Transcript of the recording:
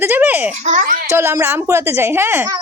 যাবে? চলো আমরা আম কুড়াতে যাই। হ্যাঁ।